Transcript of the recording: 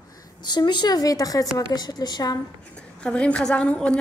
שמישהו יביא את החץ והקשת לשם. חברים, חזרנו עוד.